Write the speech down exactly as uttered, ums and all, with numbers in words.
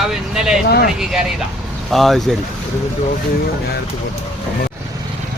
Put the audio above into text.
ഇന്നലെ എട്ട് മണിക്ക് കയറിയതാ. ആ, ശരി. ഒരു മിനിറ്റ് ഓഫ് ചെയ്ത് ഞാൻ എടുത്ത്.